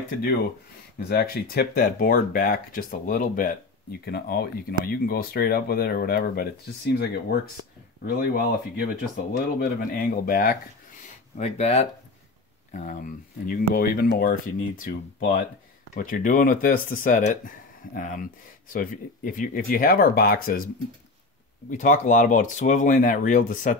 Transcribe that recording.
To do is actually tip that board back just a little bit. You can go straight up with it or whatever, but it just seems like it works really well if you give it just a little bit of an angle back like that. And you can go even more if you need to, but what you're doing with this to set it, so if you have our boxes, we talk a lot about swiveling that reel to set